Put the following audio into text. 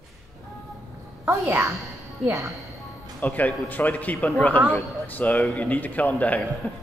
Oh, yeah. Yeah. Okay, we'll try to keep under 100, so you need to calm down.